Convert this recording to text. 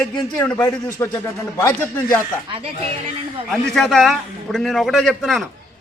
తగ్గించి ఈవిడ బయటకు తీసుకొచ్చేటటువంటి బాధ్యత నేను చేస్తా. అదే చేయాలనండి బాబు. అందుచేత ఇప్పుడు నేను ఒకటే చెప్తున్నాను.